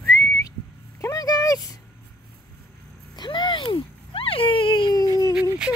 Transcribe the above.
Come on, guys. Come on. Hi.